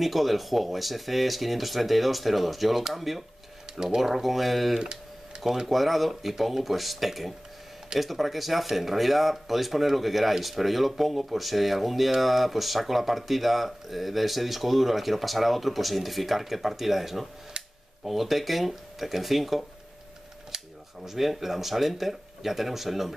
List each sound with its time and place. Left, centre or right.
0.0 s speech: centre
3.7 s speech: centre
4.0 s speech: centre
20.5 s camera: right
21.0 s speech: centre